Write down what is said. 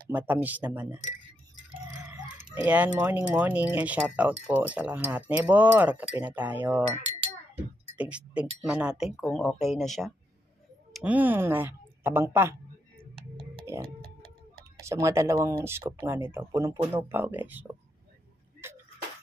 Matamis naman na. Ayan, morning morning and shout out po sa lahat. Nebor, kape na tayo. Tikman natin kung okay na siya. Tabang pa. Ayan. Sa mga dalawang scoop nga nito. Punong-puno pa, oh, guys. So,